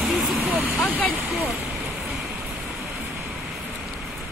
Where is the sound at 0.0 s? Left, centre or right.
Centre.